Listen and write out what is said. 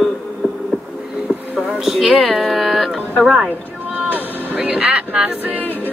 Cute. Arrived. Where you at, Massey?